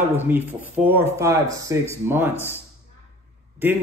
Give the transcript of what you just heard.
With me for 4, 5, 6 months. Didn't